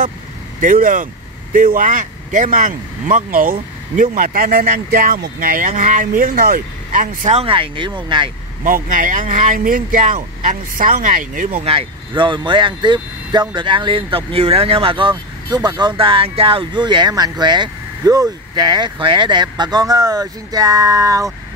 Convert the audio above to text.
Tiểu đường, tiêu hóa, kém ăn, mất ngủ. Nhưng mà ta nên ăn chao, một ngày ăn 2 miếng thôi, ăn 6 ngày nghỉ một ngày, một ngày ăn 2 miếng chao, ăn 6 ngày nghỉ một ngày rồi mới ăn tiếp, chứ không được ăn liên tục nhiều đâu nha bà con. Chúc bà con ta ăn chao vui vẻ, mạnh khỏe, vui trẻ khỏe đẹp bà con ơi. Xin chào.